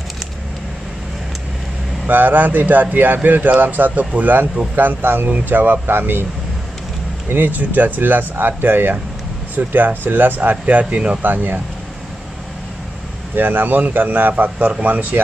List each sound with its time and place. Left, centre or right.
2.0 s speech: right
7.2 s speech: right
11.2 s speech: right
13.4 s speech: right